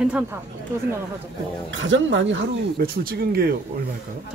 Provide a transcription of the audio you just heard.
괜찮다 또 생각을 하죠. 가장 많이 하루 매출 찍은 게 얼마일까요?